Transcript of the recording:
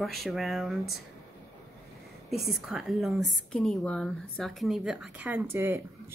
Brush around. This is quite a long skinny one, so I can do it.